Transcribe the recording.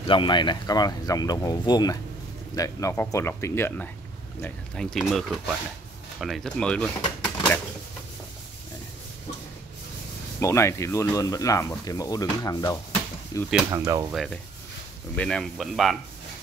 Dòng này này các bác này, dòng đồng hồ vuông này. Đấy, nó có cột lọc tĩnh điện này. Đấy, thanh timer khử khuẩn này. Con này rất mới luôn, đẹp. Đấy. Mẫu này thì luôn luôn vẫn là một cái mẫu đứng hàng đầu, ưu tiên hàng đầu về đây. Bên em vẫn bán.